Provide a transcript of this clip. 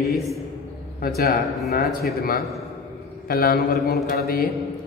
20,000ના છેદમાં, પહેલાં આનું વર્ગમૂળ કાઢી દઈએ.